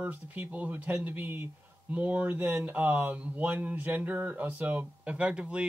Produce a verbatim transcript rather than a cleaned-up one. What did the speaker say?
To people who tend to be more than um, one gender. Uh, so effectively,